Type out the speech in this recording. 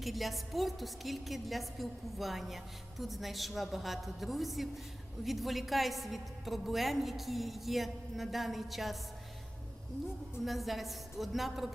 Для спорту, скільки для спілкування. Тут знайшла багато друзів, відволікаюсь від проблем, які є на даний час. Ну, у нас зараз одна проблема.